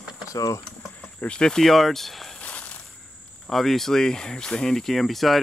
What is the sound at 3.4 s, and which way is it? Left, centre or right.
Speech, centre.